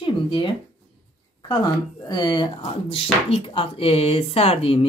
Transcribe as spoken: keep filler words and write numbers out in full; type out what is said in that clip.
Şimdi kalan e, dışı ilk e, serdiğimiz.